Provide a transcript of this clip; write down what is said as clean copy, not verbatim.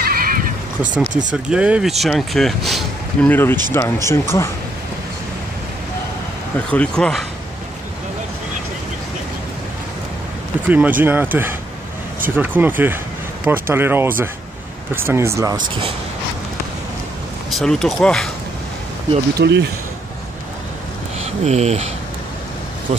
Konstantin Sergeevich e anche Nemirovich Danchenko. Eccoli qua. E qui immaginate, c'è qualcuno che porta le rose per Stanislavski. Vi saluto qua, io abito lì e